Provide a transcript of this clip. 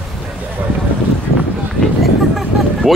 Bon,